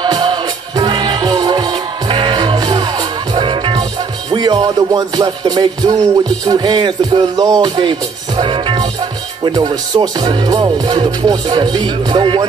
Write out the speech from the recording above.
We are the ones left to make do with the two hands the good Lord gave us. With no resources and thrown to the forces that be, with no one.